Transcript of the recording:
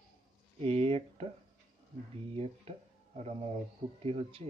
এ একটা, বি একটা, আর আমার আউটপুটটি হচ্ছে।